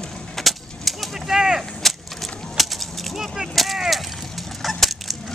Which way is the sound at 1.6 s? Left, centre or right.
Centre.